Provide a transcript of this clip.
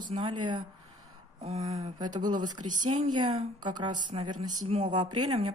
Узнали, это было воскресенье, как раз, наверное, 7 апреля мне.